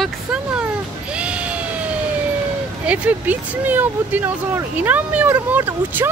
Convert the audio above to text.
Baksana. Efe, bitmiyor bu dinozor. İnanmıyorum, orada uçan.